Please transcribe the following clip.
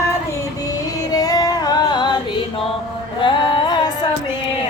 દીધી રે, હરિનો રસ મેં.